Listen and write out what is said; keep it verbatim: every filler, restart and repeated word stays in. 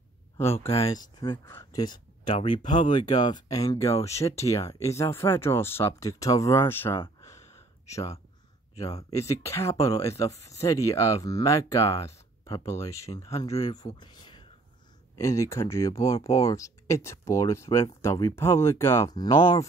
Hello guys, this the Republic of Ingushetia is a federal subject of Russia. Russia is the capital is the city of Magas. Population one hundred forty. In the country of borders, its borders with the Republic of North.